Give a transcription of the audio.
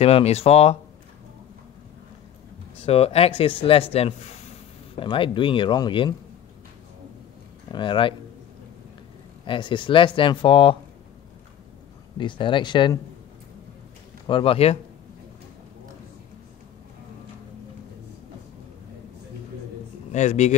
Maximum is 4. So x is less than, am I doing it wrong again? Am I right? X is less than 4. This direction. What about here? X bigger.